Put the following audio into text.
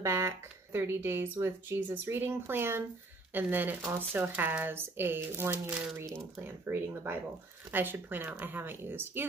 Back, 30 Days with Jesus reading plan, and then it also has a 1-year reading plan for reading the Bible. I should point out I haven't used either.